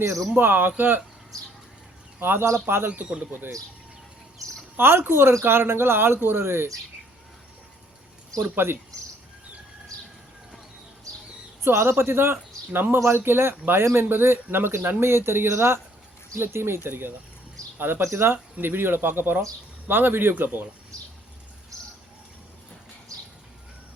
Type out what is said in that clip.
ரொம்ப ஆதாள பாதாளத்துக்கு கொண்டு போகுது. ஆளுக்கு ஒரு ஒரு காரணங்கள், ஆளுக்கு ஒரு ஒரு பதில். ஸோ அதை பற்றி தான் நம்ம வாழ்க்கையில் பயம் என்பது நமக்கு நன்மையை தருகிறதா இல்லை தீமையை தருகிறதா, அதை பற்றி தான் இந்த வீடியோவில் பார்க்க போகிறோம். வாங்க வீடியோக்குள்ளே போகலாம்.